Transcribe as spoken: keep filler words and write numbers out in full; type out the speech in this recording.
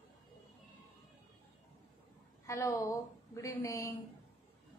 Hello, good evening.